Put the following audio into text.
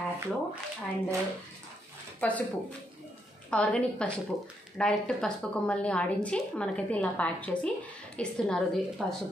ప్యాక్లో. And పసుపు, organic పసుపు, direct పసుపు కొమ్మల్ని ఆడించి మనకైతే ఇలా ప్యాక్ చేసి ఇస్తున్నారు పసుపు.